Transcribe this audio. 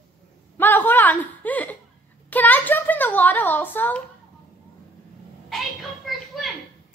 Mano, hold on. Can I jump in the water also? Hey, come for a swim.